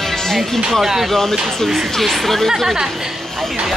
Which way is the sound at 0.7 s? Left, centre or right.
Centre.